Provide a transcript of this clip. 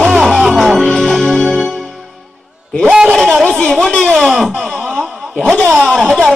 કે આગળના ઋષિ મુનિઓ કે હજાર હજાર.